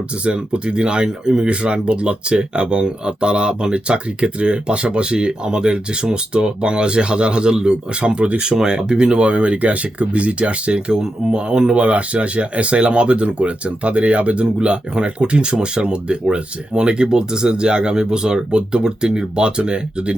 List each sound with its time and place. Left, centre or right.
0.3 s speech: right